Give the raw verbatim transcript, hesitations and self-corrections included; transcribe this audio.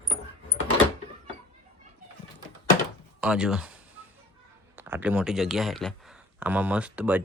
આ જુઓ, આટલી મોટી જગ્યા છે એટલે આમાં મસ્ત.